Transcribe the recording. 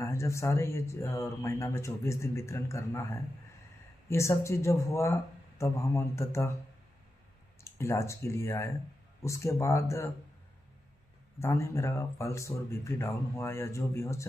है, जब सारे ये और महीना में 24 दिन वितरण करना है, ये सब चीज़ जब हुआ तब हम अंततः इलाज के लिए आए। उसके बाद पता नहीं मेरा पल्स और बीपी डाउन हुआ या जो भी हो।